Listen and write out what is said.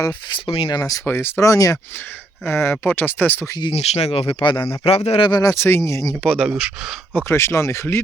Wspomina na swojej stronie. Podczas testu higienicznego wypada naprawdę rewelacyjnie, nie podał już określonych liczb.